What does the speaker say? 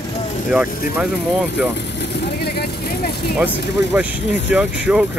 E ó, aqui tem mais um monte, ó. Olha que legal, esse aqui bem baixinho. Olha esse aqui baixinho aqui, ó, que show, cara.